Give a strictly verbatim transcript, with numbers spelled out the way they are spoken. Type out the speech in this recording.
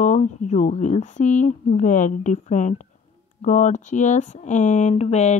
You will see very different, gorgeous and very